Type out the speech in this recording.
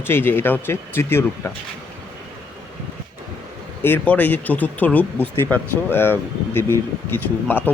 হচ্ছে এই যে এটা হচ্ছে তৃতীয় রূপটা। এরপর এই যে চতুর্থ রূপ, বুঝতেই পারছো, দেবীর কিছু।